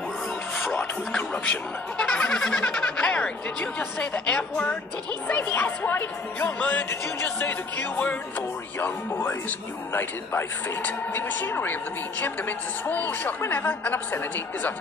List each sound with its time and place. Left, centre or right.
0.6 s a sound: centre
2.0 s a woman's voice: centre; by 7.5 s left
7.9 s speech: centre
8.7 s a woman's voice: left